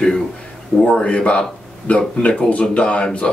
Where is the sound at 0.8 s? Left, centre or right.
Left.